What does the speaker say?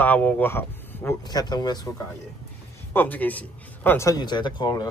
War 嗰盒 Captain West 嗰架嘢，不過唔知幾時，可能7月就係得個兩。